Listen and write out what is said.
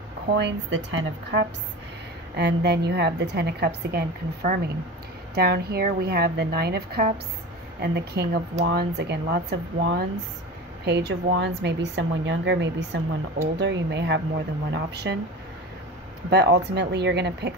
Coins, the Ten of Cups, and then you have the Ten of Cups again confirming. Down here we have the Nine of Cups and the King of Wands. Again, lots of wands. Page of Wands, maybe someone younger, maybe someone older. You may have more than one option. But ultimately, you're going to pick